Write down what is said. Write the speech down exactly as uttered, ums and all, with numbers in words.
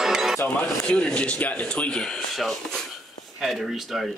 So my computer just got to tweaking, so had to restart it.